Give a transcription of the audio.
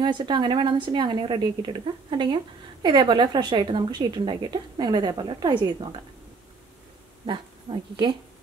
വെച്ചിട്ട് അങ്ങനെ വേണമെന്ന് വെച്ചിട്ടുണ്ടെങ്കിൽ അങ്ങനെ റെഡിയാക്കിയിട്ട് എടുക്കാം. അല്ലെങ്കിൽ ഇതേപോലെ ഫ്രഷ് ആയിട്ട് നമുക്ക് ഷീറ്റ് ഉണ്ടാക്കിയിട്ട് നിങ്ങൾ ഇതേപോലെ ട്രൈ ചെയ്ത് നോക്കാം. ഇതാ നോക്കിക്കേ.